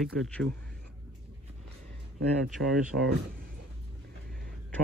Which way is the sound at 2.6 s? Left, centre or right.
Right.